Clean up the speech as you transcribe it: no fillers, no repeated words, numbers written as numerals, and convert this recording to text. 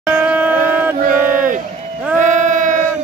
Henry!